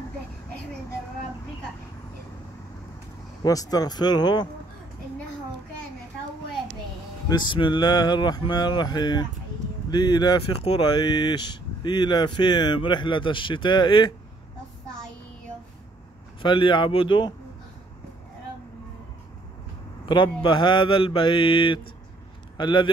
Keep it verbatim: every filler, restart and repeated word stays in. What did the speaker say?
أحمد ربك واستغفره إنه كان توابا. بسم الله الرحمن الرحيم. لإيلاف قريش إيلافهم رحلة الشتاء والصيف فليعبدوا رب رب هذا البيت الذي.